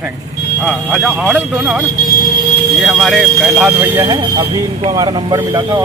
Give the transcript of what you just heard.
हाँ आ जाओ, आओ ना दोनों, आओ ना। ये हमारे प्रहलाद भैया हैं, अभी इनको हमारा नंबर मिला था।